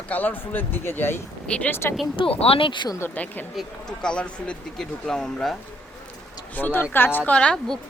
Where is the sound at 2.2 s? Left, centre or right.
Left.